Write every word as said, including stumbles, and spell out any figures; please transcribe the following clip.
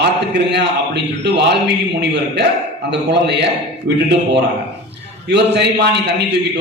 பார்த்துக்கிறங்க அப்படின்னு சொல்லிட்டு வால்மீகி முனிவர்கிட்ட அந்த குழந்தைய விட்டுட்டு போறாங்க. இவர் சரிம்மா, நீ தண்ணி தூக்கிட்டு.